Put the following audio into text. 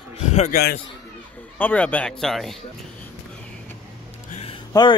Alright, guys. I'll be right back. Sorry. Alright.